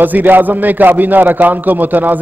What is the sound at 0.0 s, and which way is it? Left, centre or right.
Speech, right.